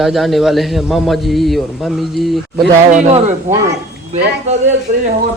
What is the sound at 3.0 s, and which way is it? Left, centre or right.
A man's voice, right.